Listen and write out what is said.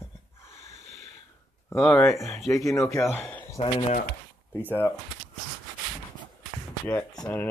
All right, JK NoCal signing out. Peace out. Jack signing